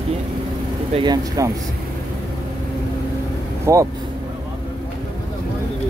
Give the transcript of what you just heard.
Keyin tepaga ham chiqamiz. Xo'p.